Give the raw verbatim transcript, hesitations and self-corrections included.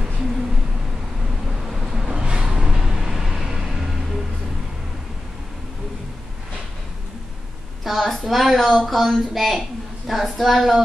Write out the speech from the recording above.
The swallow comes back. The swallow.